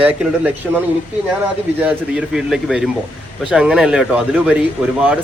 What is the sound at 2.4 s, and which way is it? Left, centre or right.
Speech, centre.